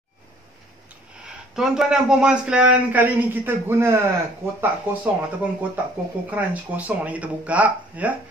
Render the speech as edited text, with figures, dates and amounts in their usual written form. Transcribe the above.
Tuan-tuan dan puan-puan sekalian, kali ini kita guna kotak kosong ataupun kotak Koko Krunch kosong ni kita buka, ya.